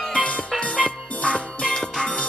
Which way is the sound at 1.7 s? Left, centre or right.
Centre.